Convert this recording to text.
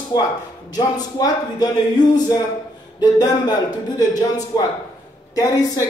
Squat. Jump squat, we're gonna use the dumbbell to do the jump squat. 30 seconds.